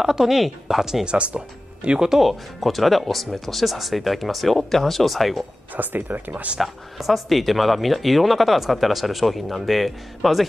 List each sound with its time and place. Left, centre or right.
0.0 s a woman's voice: centre
1.0 s speech: right
2.0 s speech: centre
5.8 s speech: right
6.3 s speech: right
6.6 s speech: centre